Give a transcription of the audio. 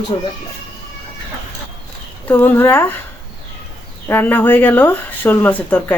তো বন্ধুরা, রান্না হয়ে গেল শোল মাছের তরকারি।